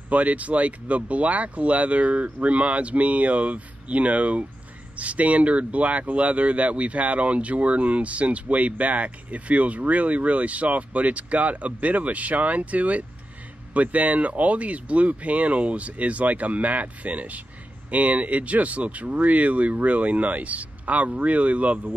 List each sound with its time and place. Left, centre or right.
0.1 s speech: right